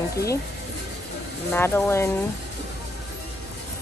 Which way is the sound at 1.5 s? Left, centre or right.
Centre.